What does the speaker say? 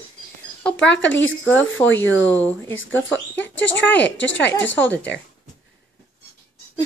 Oh, broccoli's good for you. It's good for... Yeah, just try it. Just try it. Just hold it there.